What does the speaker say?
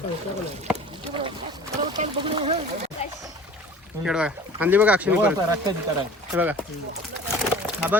इकडे बघा, आणली बघा अक्षय परत. हे बघा. हा.